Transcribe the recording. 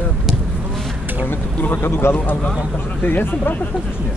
Ale my tu kurwa gadu gadu, ale bramkarz. Ty, jestem bramkarz w końcu czy nie?